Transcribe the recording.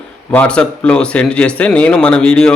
వాట్సాప్లో సెండ్ చేస్తే నేను మన వీడియో.